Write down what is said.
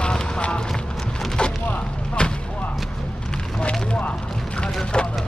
88，袜、袜、红袜，看得到的。